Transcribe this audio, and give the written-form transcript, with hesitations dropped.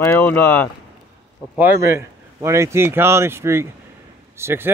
My own apartment, 118 Colony Street, 6